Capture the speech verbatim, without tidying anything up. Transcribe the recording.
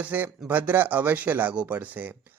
ભદ્ર અવશ્ય લાગુ પડશે.